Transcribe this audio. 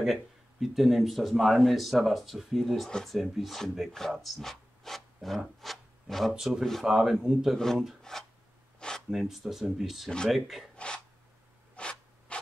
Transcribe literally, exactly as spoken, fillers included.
Bitte nehmt das Malmesser, was zu viel ist, dass ihr ein bisschen wegkratzen. Ja, ihr habt so viel Farbe im Untergrund, nehmt das ein bisschen weg.